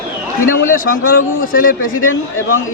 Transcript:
তৃণমূলের সংখ্যালঘু সেলের প্রেসিডেন্ট এবং।